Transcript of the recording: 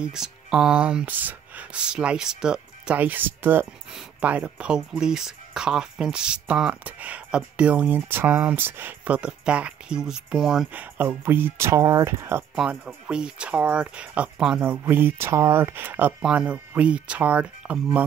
Legs, arms, sliced up, diced up by the police, coffin stomped a billion times for the fact he was born a retard upon a retard upon a retard upon a retard among.